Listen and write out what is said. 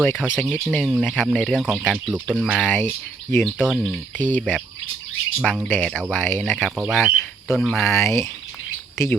ช่วยเขาสักนิดนึงนะครับ ในเรื่องของการปลูกต้นไม้ ยืนต้นที่แบบ บังแดดเอาไว้นะครับ เพราะว่าต้นไม้ ที่อยู่